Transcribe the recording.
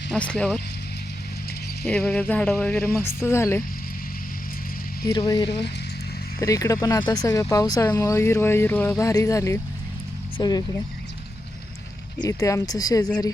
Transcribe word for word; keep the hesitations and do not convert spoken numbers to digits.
असल्यावर. हे बघा, झाडं वगैरे मस्त झाले, हिरवं हिरवं. तर इकडं पण आता सगळं पावसाळ्यामुळं हिरवं हिरवं भारी झाली सगळीकडे. इथे आमचं शेजारी.